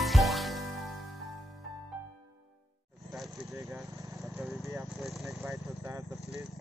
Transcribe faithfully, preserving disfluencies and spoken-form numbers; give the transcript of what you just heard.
Subscribe कीजिएगा। और कभी भी आपको स्नेक बाइट होता है तो प्लीज़।